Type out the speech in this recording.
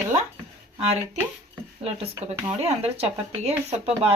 ಎಲ್ಲ ಆ ರೀತಿ ಲಟ್ಟಿಸ್ಕೋಬೇಕು ನೋಡಿ. ಅಂದರೆ ಚಪಾತಿಗೆ ಸ್ವಲ್ಪ.